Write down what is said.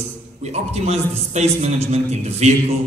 We optimize the space management in the vehicle.